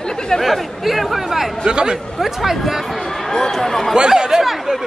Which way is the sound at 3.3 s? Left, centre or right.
Centre.